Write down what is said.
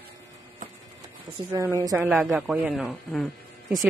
Kasi ito naman yung isang alaga ko, yan o. Oh.